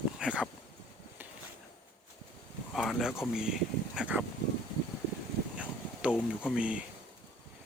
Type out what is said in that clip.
นะครับ บานแล้วก็มีนะครับ ยังตูมอยู่ก็มี